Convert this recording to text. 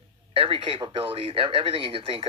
Every capability, everything you can think